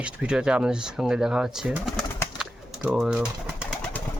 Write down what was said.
Next ভিডিওতে আপনাদের সঙ্গে দেখা হচ্ছে। তো।